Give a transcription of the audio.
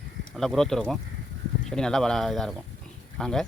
நல்லா குரோத் இருக்கும். செடி நல்லா இதாக இருக்கும். வாங்க.